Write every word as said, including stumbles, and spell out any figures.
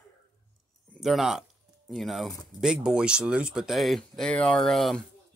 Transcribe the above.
They're not, you know, big boy salutes, but they, they are, um,